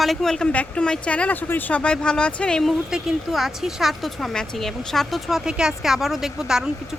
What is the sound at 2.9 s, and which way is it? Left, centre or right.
A woman's voice, centre.